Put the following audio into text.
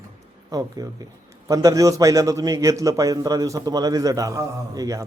Okay okay. 15 दिवस पहिल्यांदा तुम्ही घेतलं, 15 दिवसात तुम्हाला रिझल्ट आला. हा. हे घ्या.